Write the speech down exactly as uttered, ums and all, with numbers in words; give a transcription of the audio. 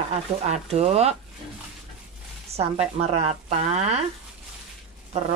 Aduk-aduk sampai merata.